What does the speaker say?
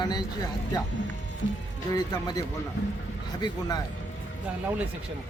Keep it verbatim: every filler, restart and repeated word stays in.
प्राण्यांची हत्या दलितामध्ये होणं हा बी गुन्हा आहे. लावले सेक्शन.